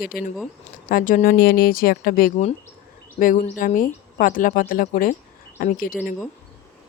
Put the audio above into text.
কেটে নেব। তার জন্য নিয়ে নিয়েছি একটা বেগুন। বেগুনটা আমি পাতলা পাতলা করে আমি কেটে নেব।